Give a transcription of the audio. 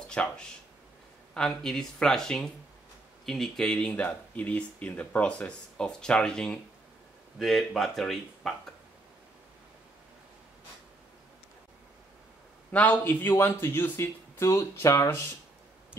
Charge, and it is flashing, indicating that it is in the process of charging the battery pack. Now, if you want to use it to charge